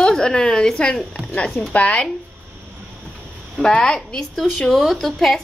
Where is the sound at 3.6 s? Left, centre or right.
Centre.